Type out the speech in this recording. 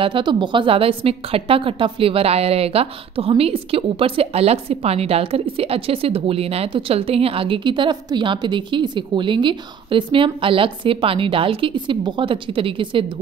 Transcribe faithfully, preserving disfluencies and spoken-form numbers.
था तो बहुत ज़्यादा इसमें खट्टा खट्टा फ्लेवर आया रहेगा, तो हमें इसके ऊपर से अलग से पानी डालकर इसे अच्छे से धो लेना है। तो चलते हैं आगे की तरफ। तो यहाँ पे देखिए इसे खोलेंगे और इसमें हम अलग से पानी डाल के इसे बहुत अच्छी तरीके से धो।